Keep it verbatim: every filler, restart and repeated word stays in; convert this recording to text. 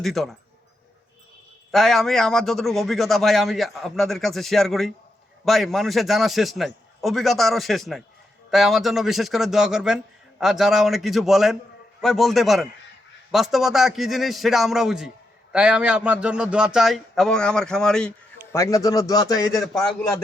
দিত না। তাই আমি আমার যতটুকু অভিজ্ঞতা ভাই আমি আপনাদের কাছে শেয়ার করি। ভাই মানুষের জানা শেষ নাই, অভিজ্ঞতা আরও শেষ নাই। তাই আমার জন্য বিশেষ করে দোয়া করবেন। আর যারা অনেক কিছু বলেন ভাই বলতে পারেন, বাস্তবতা কী জিনিস সেটা আমরা বুঝি। তাই আমি আপনার জন্য দোয়া চাই এবং আমার খামারি ভাগনার জন্য দোয়া চাই। এই যে পাগুলা।